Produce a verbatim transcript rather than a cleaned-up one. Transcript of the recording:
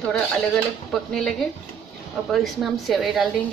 थोड़ा अलग अलग पकने लगे। अब इसमें हम सेवई डाल देंगे।